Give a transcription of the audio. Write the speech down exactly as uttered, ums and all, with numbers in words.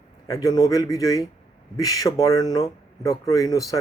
একজন নোবেল বিজয়ী বিশ্ববরেণ্য doctor Yunus sir.